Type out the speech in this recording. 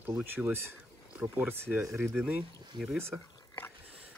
Получилась пропорція рідини і риса.